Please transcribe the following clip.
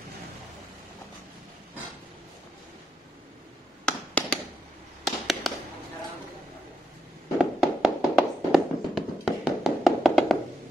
(no speech)